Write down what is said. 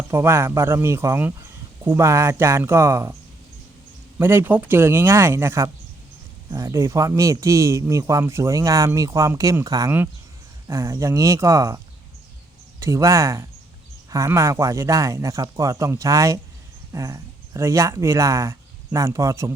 เพราะว่าบารมีของครูบาอาจารย์ก็ ไม่ได้พบเจอง่าย ๆนะครับ โดยเฉพาะมีดที่มีความสวยงามมีความเข้มขลัง อย่างนี้ก็ ถือว่า หามากว่าจะได้นะครับ ก็ต้องใช้ ระยะเวลานานพอสม